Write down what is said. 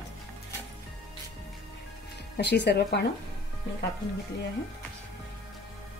अशी सर्व पानं मी कापून घेतली आहेत.